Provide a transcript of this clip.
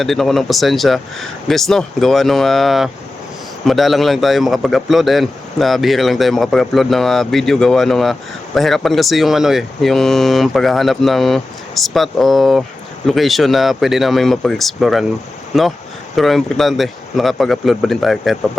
Din ako ng pasensya, guys, no, gawa nung madalang lang tayo makapag-upload and na bihira lang tayo makapag-upload ng video gawa nung pahirapan kasi yung ano eh, yung paghahanap ng spot o location na pwede namin mapag-exploran, no? Pero importante, nakapag-upload pa din tayo kahit pa.